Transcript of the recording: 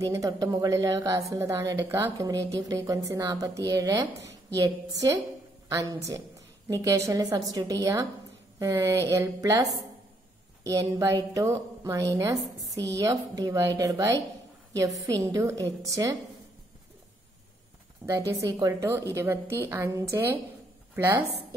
ഇതിന് തൊട്ട് മുകളിലുള്ള ക്ലാസ്സുള്ളതാണ് എടുക്കുക. Cumulative frequency 47, H 5. ഇനി ഇക്വേഷനിൽ സബ്സ്റ്റിറ്റ്യൂട്ട് ചെയ്യുക. L plus N by 2 minus CF divided by F into H, that is equal to 25 plus.